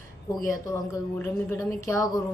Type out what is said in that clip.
हो गया। तो अंकल बोल रहे मैं बेटा मैं क्या करूँ।